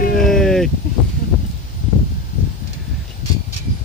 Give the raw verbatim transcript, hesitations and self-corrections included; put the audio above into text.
Yay!